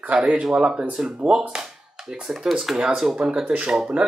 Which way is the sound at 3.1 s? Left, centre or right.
Centre.